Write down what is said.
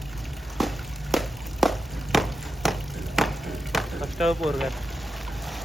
कष्टाळू पोरगा.